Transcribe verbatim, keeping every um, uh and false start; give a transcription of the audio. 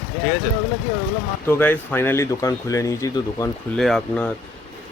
ঠিক আছে। তো গাইজ, ফাইনালি দোকান খুলে নিয়েছি। তো দোকান খুলে আপনার।